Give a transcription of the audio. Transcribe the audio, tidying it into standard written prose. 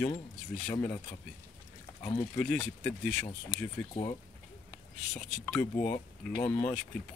Lyon, je vais jamais l'attraper. À Montpellier, j'ai peut-être des chances. J'ai fait quoi? Je suis sorti de Bois. Le lendemain, j'ai pris le